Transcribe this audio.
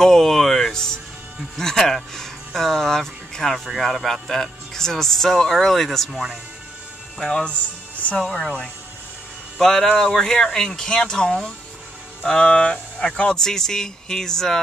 Voice. I kind of forgot about that because it was so early this morning. That was so early. But we're here in Canton. I called Cece. He's